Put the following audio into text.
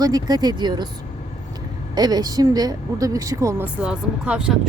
Dikkat ediyoruz. Evet, şimdi burada bir ışık olması lazım. Bu kavşak.